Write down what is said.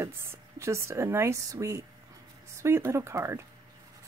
It's just a nice, sweet, sweet little card.